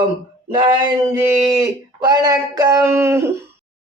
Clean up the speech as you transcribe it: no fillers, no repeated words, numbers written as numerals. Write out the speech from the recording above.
நன்றி, வணக்கம்.